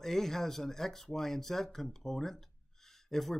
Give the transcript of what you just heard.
A has an x, y, and z component. If we're